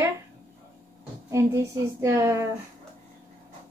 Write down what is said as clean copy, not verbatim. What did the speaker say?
And this is the